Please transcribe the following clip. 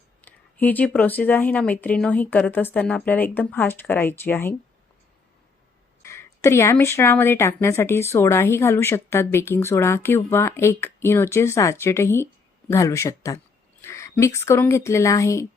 ही जी process आहे ना मैत्रिणींनो, ही करत असताना आपल्याला एकदम फास्ट करायची आहे. तर या मिश्रणामध्ये टाकण्यासाठी सोडाही घालू शकतात, बेकिंग सोडा किंवा एक इनोचे साचेटही घालू शकतात. मिक्स करून घेतलेला आहे.